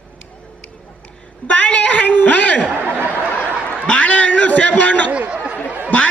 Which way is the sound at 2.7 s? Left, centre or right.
Right.